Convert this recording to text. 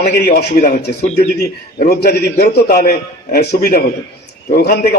অনেকেরই অসুবিধা হচ্ছে। সূর্য যদি, রোদটা যদি বেরোতো তাহলে সুবিধা হতো। তো ওখান থেকে।